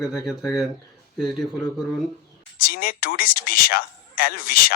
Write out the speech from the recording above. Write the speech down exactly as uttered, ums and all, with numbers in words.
দেখে থাকেন, পেজটি ফলো করুন। চীনে ট্যুরিস্ট ভিসা, এল ভিসা।